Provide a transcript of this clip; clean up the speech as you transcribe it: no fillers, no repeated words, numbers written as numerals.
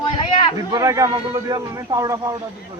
দিব্যর আগে আমাগুলো দিয়ে powder powder.